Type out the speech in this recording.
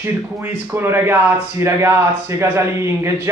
Circuiscono ragazzi, ragazze, casalinghe,